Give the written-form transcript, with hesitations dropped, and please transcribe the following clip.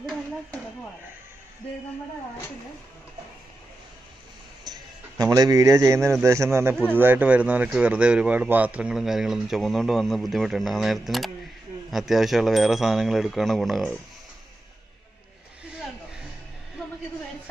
ഇവിടെ എല്ലാം സുലഭമാണ്. നമ്മുടെ നാട്ടില് നമ്മൾ ഈ വീഡിയോ ചെയ്യുന്നതിന് ഉദ്ദേശം എന്ന് പറഞ്ഞാൽ പുതുതായിട്ട് വരുന്നവർക്ക് വെറുതെ ഒരുപാട് പാത്രങ്ങളും കാര്യങ്ങളൊന്നും ചുമന്നുകൊണ്ട് വന്ന് ബുദ്ധിമുട്ടുണ്ട്. ആ നേരത്തിന് അത്യാവശ്യമുള്ള വേറെ സാധനങ്ങൾ എടുക്കുകയാണ് ഗുണമാകും. ഇത് കണ്ടോ, നമുക്കിത് മേടിച്ച.